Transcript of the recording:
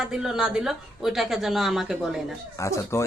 দিল না দিল ওইটাকে যেন আমাকে বলে না। আচ্ছা, তো।